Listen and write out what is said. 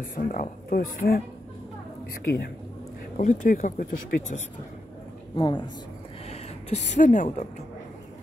Sandala. To je sve iz Kine. Pogledajte vi kako je to špicasto. Molim vas. To je sve neudobno.